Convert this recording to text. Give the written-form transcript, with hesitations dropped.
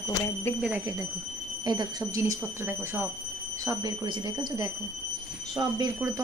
Bag দেখবে, দেখে দেখো, এই দেখো সব জিনিসপত্র দেখো, সব সব বের করেছি, দেখেছো? দেখো সব বের করে তো।